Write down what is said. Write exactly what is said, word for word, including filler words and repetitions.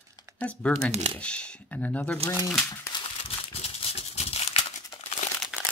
That's burgundy-ish. And another green.